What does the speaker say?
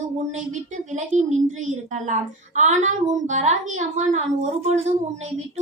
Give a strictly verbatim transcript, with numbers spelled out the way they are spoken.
உன்னை விட்டு விலகி நின்று இருக்கலாம். ஆனால் உன் வராகி அம்மா நான் ஒருபொழுதும் உன்னை விட்டு.